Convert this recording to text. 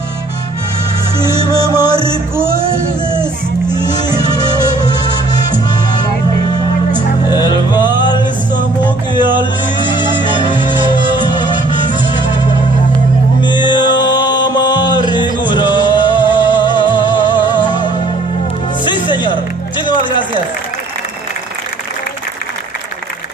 Si me marcó el destino, el bálsamo que alivia mi amargura. Sí, señor. Muchísimas gracias.